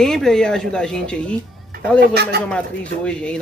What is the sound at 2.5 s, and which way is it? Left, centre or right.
Speech, centre.